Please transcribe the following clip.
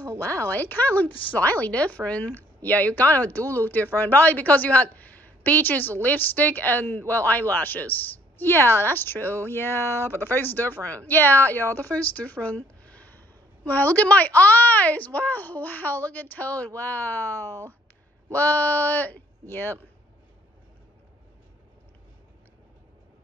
Oh, wow, it kind of looked slightly different. Yeah, you kind of do look different. Probably because you had Peach's lipstick and, well, eyelashes. Yeah, that's true. Yeah, but the face is different. Yeah, the face is different. Wow, look at my eyes! Wow, look at Toad. Wow. What? Yep.